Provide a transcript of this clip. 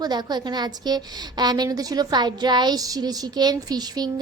দেখো এখানে আজকে মেনুতে ছিল fried rice, chilli chicken, fish finger.